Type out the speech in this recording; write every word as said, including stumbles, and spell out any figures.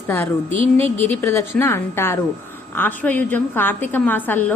దీన్నే గిరి ప్రదక్షిణ అంటారు. ఆశ్వయుజం, కార్తీక మాసాల్లో.